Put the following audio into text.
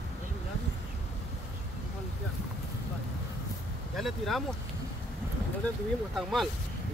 Vamos a limpiar. Ya le tiramos, no le anduvimos tan mal.